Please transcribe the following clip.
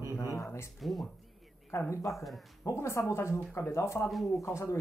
Na espuma. Cara, muito bacana. Vamos começar a voltar de novo pro cabedal, falar do calçador.